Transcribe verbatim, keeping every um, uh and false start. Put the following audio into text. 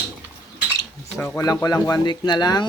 So kulang-kulang one week na lang.